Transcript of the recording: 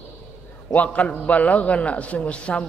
Wa qad balaghana, sungguh sampai.